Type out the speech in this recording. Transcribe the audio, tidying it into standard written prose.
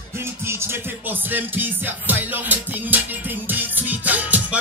Him teach me fi bust them piece, yeah. File on the thing, make the thing be sweeter.